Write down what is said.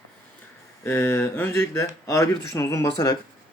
Öncelikle R1 tuşuna uzun basarak.